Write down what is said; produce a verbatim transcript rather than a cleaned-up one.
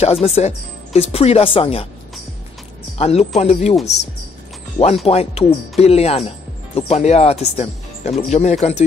As I say, it's pre that song, yeah. And look on the views. one point two billion. Look on the artist them. Them look Jamaican to.